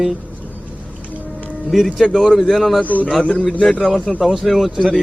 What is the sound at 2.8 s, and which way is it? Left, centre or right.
Speech, left.